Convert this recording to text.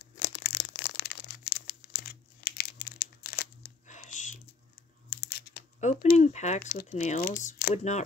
Gosh. Opening packs with nails would not